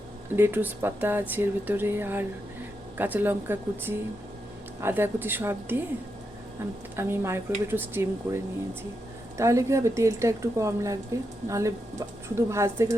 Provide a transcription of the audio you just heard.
Lettuce পাতা আছে এর ভেতরে, আর কাঁচা লঙ্কা কুচি, আদা কুচি সব দিয়ে আমি মাইক্রোওয়েভে একটু স্টিম করে নিয়েছি। তাহলে কী হবে, তেলটা একটু কম লাগবে, নাহলে শুধু ভাজতে গেলে।